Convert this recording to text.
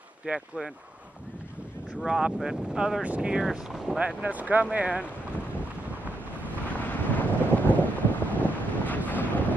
Declan dropping other skiers, letting us come in.